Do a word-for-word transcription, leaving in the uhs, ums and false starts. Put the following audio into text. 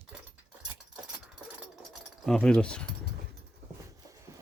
Afiyet olsun.